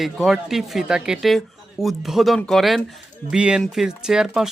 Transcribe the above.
ঘরটি ফিতা কেটে উদ্বোধন করেন বিএনপির চেয়ারপারসন।